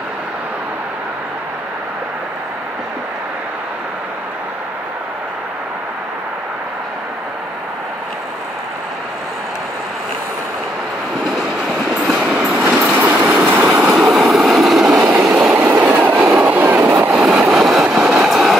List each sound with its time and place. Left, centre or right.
12.2 s train: centre
12.6 s train: right
13.9 s train: centre
15.5 s train: right
17.2 s train: centre